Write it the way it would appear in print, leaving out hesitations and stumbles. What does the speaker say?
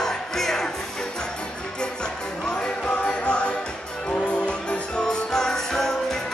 Vier. Zacke, zacke, hoi, hoi, hoi. Und ich stoß.